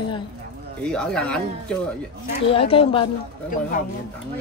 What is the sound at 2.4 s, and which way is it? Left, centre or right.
Speech, centre.